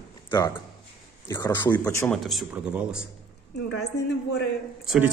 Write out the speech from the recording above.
Так, и хорошо, и почем это все продавалось? Ну, разные наборы. Смотрите.